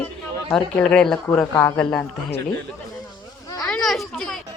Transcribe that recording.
ಅವ್ರ ಕೆಳಗಡೆ ಎಲ್ಲ ಕೂರೋಕ್ಕಾಗಲ್ಲ ಅಂತ ಹೇಳಿ.